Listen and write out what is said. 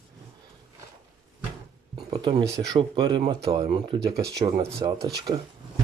Потім, якщо що, перемотаємо. Тут якась чорна цяточка.